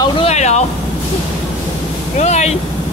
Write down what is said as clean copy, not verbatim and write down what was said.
Nước ai đâu? Nước ai?